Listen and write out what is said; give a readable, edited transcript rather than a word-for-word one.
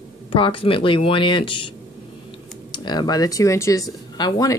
Approximately 1 inch by the 2 inches. I want it